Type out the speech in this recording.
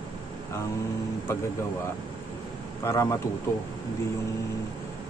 ang paggagawa para matuto, hindi yung